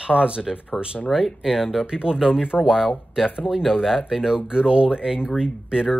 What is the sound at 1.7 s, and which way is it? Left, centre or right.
Speech, right.